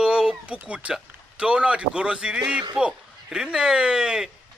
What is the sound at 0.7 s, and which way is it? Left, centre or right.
Speech, centre.